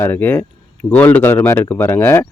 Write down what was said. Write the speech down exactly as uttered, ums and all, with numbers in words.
இருக்குது. Gold colour மாதிரி இருக்குது பாருங்கள்.